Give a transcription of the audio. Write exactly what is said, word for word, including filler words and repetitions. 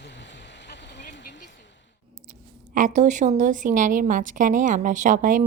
এত সুন্দর সিনারির মাঝখানে আমরা সবাই।